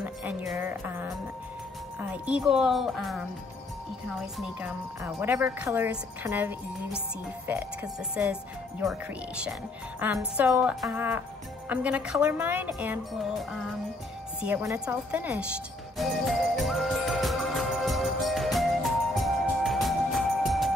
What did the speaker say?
And your eagle. You can always make them whatever colors kind of you see fit, because this is your creation. So I'm gonna color mine and we'll see it when it's all finished.